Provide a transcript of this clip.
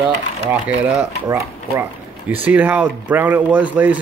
Up, rock it up, rock, rock. You see how brown it was, ladies